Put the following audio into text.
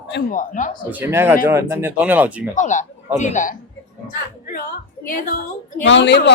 အဲ့ပေါ့နော် ဟိုရှင်မြတ်ကကျွန်တော်2နှစ်3နှစ်လောက်ကြီးမယ် ဟုတ်လား။ ဟုတ်တယ်။ ကြည့်လား။ အဲ့တော့ငယ်ဆုံး မောင်လေးပေါ့။